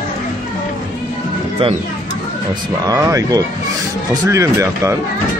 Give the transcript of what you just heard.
일단, 아, 이거 거슬리는데 약간.